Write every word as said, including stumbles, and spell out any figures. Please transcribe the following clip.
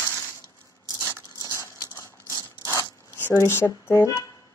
সরিষার তেল।